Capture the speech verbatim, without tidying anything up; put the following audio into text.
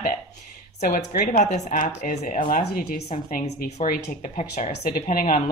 It. So what's great about this app is it allows you to do some things before you take the picture. So depending on